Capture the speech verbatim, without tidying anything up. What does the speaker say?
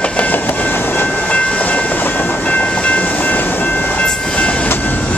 (no speech)